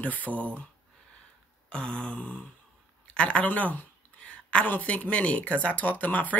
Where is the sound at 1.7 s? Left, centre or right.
Centre.